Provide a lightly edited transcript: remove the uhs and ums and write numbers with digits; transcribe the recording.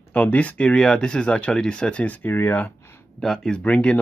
On this area, this is actually the settings area that is bringing